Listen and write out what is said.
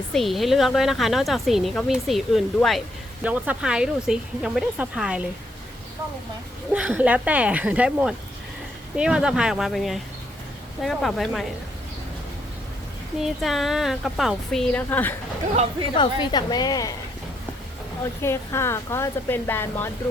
สีให้เลือกด้วยนะคะ นอกจากสีนี้ก็มีสีอื่นด้วย ลองสะพายดูสิ ยังไม่ได้สะพายเลย ต้องลุกไหม แล้วแต่ ได้หมด นี่มันสะพายออกมาเป็นไง ได้กระเป๋าใบใหม่ นี่จ้ากระเป๋าฟรีนะคะ กระเป๋าฟรีจากแม่ โอเคค่ะ ก็จะเป็นแบรนด์มอส